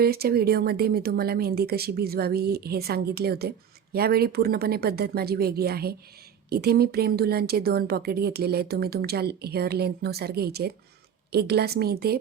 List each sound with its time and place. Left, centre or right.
0.0 s a woman's voice: right